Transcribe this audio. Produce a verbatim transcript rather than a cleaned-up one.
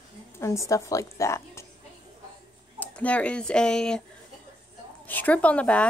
and stuff like that. There is a strip on the back.